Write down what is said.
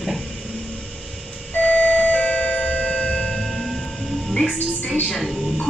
Next station.